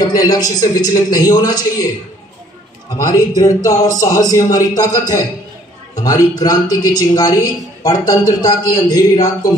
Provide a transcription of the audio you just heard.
अपने लक्ष्य से विचलित नहीं होना चाहिए। हमारी दृढ़ता और साहस ही हमारी ताकत है। हमारी क्रांति की चिंगारी परतंत्रता की अंधेरी रात को।